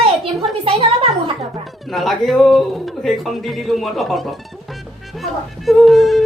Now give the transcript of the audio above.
এটিএমখন বিচাৰি নল'বা মোৰ হাতৰ পৰা। নালাগে অ', সেইখন দি দিলো মই তহঁতক। হ'ব।